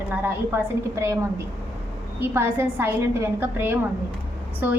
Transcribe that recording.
ఈ పర్సన్కి ప్రేమ ఉంది. ఈ పర్సన్ సైలెంట్ వెనుక ప్రేమ ఉంది. సో.